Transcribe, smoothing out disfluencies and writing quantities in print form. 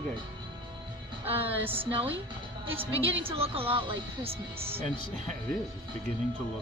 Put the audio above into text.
Today? Snowy. It's beginning to look a lot like Christmas. And it is. It's beginning to look.